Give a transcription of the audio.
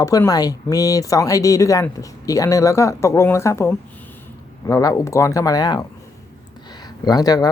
เพื่อนใหม่มี 2 ID ด้วยกัน อีกอันหนึงเราก็ตกลงแล้วครับผม เรารับอุปกรณ์เข้ามาแล้ว หลังจากเรา